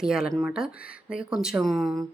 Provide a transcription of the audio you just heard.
తీయాలన్నమాట. అలాగే కొంచెం.